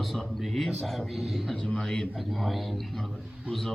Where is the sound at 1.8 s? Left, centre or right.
Centre.